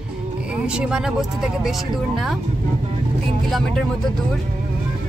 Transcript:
এই সীমানা বস্তি থেকে বেশি দূর না, 3 কিলোমিটার মতো দূর।